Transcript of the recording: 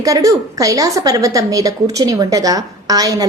శంకరుడు కైలాస పర్వతం మీద కూర్చుని ఉండగా ఆయన